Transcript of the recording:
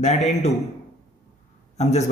That into, हम just.